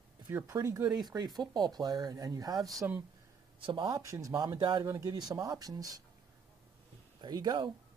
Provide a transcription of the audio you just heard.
If you're a pretty good eighth grade football player and you have some options, mom and dad are going to give you some options. There you go.